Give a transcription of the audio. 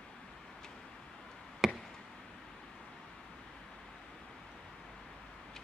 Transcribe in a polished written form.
(no speech)